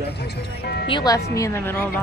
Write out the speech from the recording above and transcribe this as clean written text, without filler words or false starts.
He left me in the middle of the